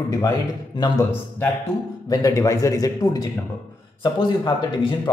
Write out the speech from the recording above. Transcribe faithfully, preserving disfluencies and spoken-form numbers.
Divide numbers, that too when the divisor is a two digit number. Suppose you have the division problem.